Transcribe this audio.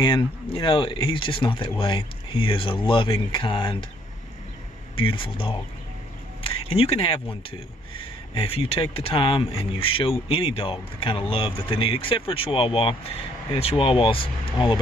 And, you know, he's just not that way. He is a loving, kind, beautiful dog. And you can have one too. If you take the time and you show any dog the kind of love that they need, except for Chihuahua. And Chihuahua's all about.